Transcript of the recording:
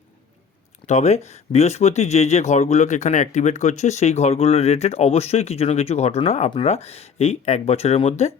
তবে বৃহস্পতি যে যে ঘরগুলোকে এখানে অ্যাক্টিভেট করছে সেই ঘরগুলো রিলেটেড অবশ্যই কিছু না কিছু ঘটনা আপনারা এই এক বছরের মধ্যে।